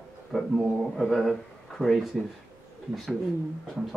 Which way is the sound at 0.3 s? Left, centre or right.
Centre.